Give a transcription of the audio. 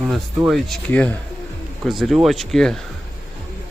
Стоечки, козирьочки.